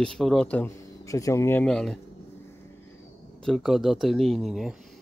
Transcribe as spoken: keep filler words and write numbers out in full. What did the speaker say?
I z powrotem przeciągniemy, ale tylko do tej linii, nie?